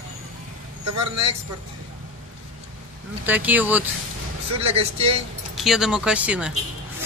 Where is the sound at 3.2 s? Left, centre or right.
Centre.